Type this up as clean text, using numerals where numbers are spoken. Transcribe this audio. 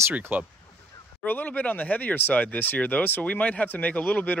Club. They're a little bit on the heavier side this year though, so we might have to make a little bit